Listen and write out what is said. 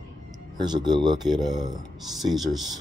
Here's a good look at Caesar's